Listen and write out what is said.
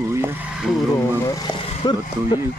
Puroma. Tui.